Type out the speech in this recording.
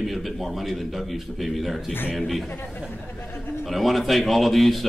Me a bit more money than Doug used to pay me there at CKNB. But I want to thank all of these.